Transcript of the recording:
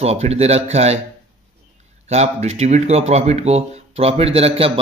Profit दे रखा है, कहा आप डिस्ट्रीब्यूट करो प्रॉफिट को, प्रॉफिट दे रखा है।